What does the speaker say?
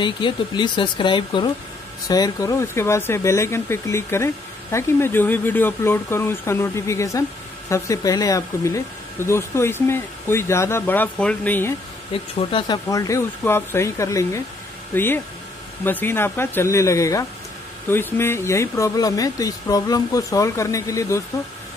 नहीं किए तो प्लीज़ सब्सक्राइब करो, शेयर करो, उसके बाद से बेल आइकन पे क्लिक करें ताकि मैं जो भी वीडियो अपलोड करूं उसका नोटिफिकेशन सबसे पहले आपको मिले। तो दोस्तों इसमें कोई ज़्यादा बड़ा फॉल्ट नहीं है, एक छोटा सा फॉल्ट है, उसको आप सही कर लेंगे तो ये मशीन आपका चलने लगेगा। तो इसमें यही प्रॉब्लम है। तो इस प्रॉब्लम को सॉल्व करने के लिए दोस्तों